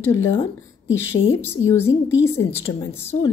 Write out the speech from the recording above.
To learn the shapes using these instruments. So